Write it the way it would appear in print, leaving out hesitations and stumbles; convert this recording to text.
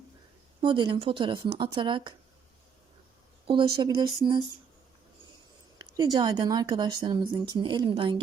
Modelin fotoğrafını atarak ulaşabilirsiniz. Rica eden arkadaşlarımızınkini elimden